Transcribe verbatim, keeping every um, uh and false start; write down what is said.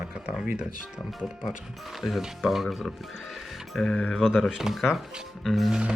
Tam widać, tam pod paczką. To się bałagan zrobił. E, woda roślinka. Mm.